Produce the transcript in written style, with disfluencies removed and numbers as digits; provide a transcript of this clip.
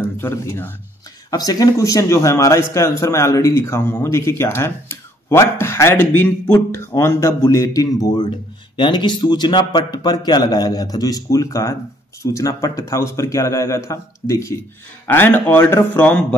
Answer देना है। अब सेकंड क्वेश्चन जो है हमारा, इसका आंसर मैं ऑलरेडी लिखा हुआ हूं। देखिए क्या है, what had been put on the bulletin board, यानी कि सूचना पट पर क्या लगाया गया था, जो स्कूल का सूचना पट था उस पर क्या लगाया गया था। देखिए, an order from